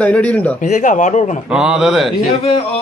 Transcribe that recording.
അതിനടിയിലുണ്ടോ? ശരിക്കും അവാർഡ് കൊടുക്കണം. ആ, അതെ അതെ.